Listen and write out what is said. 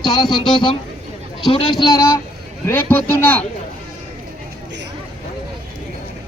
చాలా సంతోషం. స్టూడెంట్స్ లారా, రేపు పొద్దున్న.